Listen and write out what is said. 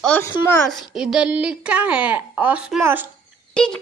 ऑस्मॉस, इधर लिखा है ऑस्मॉस।